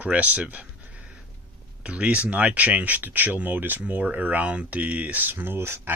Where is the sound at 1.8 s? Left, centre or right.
Right.